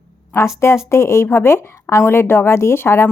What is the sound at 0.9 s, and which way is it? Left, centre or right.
Speech, left.